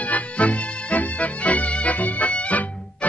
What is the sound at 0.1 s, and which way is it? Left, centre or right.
Music, left.